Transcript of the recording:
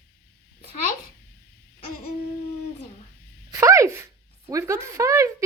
Five and zero. Five! We've got five.